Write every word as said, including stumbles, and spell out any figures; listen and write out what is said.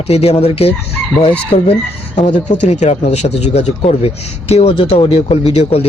পাঠিয়ে দিয়ে আমাদেরকে ভয়েস করবেন, আমাদের প্রতিনিধিরা আপনাদের সাথে যোগাযোগ করবে। কেউ অযথা audio call, video call.